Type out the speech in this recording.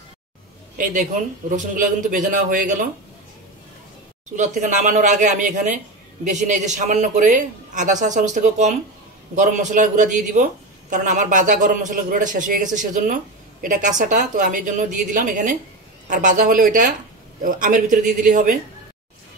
এই দেখুন রসুনগুলো কিন্তু ভেজে নেওয়া হয়ে গেল। চুলার থেকে নামানোর আগে আমি এখানে বেশি নেই, যে সামান্য করে আধা চা চামচ থেকে কম গরম মশলার গুঁড়া দিয়ে দিব, কারণ আমার ভাজা গরম মশলার গুঁড়াটা শেষ হয়ে গেছে, সেজন্য এটা কাঁচাটা তো আমি এর জন্য দিয়ে দিলাম এখানে। আর ভাজা হলে ওইটা আমের ভিতরে দিয়ে দিলেই হবে।